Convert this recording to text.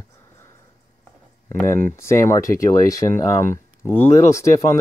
And then same articulation. Little stiff on the